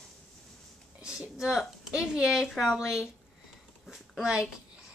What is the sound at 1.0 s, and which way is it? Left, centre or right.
A woman's voice, centre.